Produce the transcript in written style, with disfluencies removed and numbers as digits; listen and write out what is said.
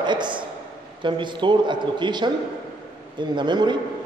X can be stored at location in the memory.